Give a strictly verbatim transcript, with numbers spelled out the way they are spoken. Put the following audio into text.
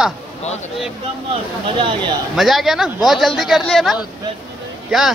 बहुत एकदम मस्त, मजा आ गया। मजा आ गया ना? बहुत जल्दी कर लिया ना क्या?